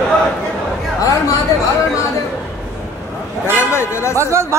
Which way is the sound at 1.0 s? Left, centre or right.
Left.